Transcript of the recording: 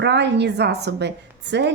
Пральні засоби. Це